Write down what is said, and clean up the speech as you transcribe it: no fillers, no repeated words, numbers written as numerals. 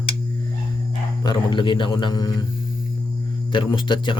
Para maglagay na ako ng thermostat tsaka.